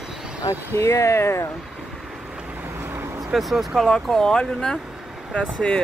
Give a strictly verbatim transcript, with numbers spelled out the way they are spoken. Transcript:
Aqui é... As pessoas colocam óleo, né? Pra ser...